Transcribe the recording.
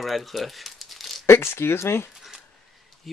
Radcliffe. Excuse me?